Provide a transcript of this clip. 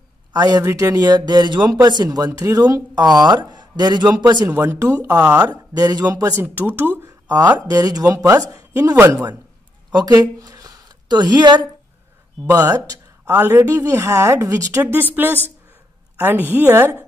I have written here there is Wumpus in 1 3 room, or there is Wumpus in 1 2, or there is Wumpus in 2 2, or there is Wumpus in 1 1. Okay, so here, but already we had visited this place, and here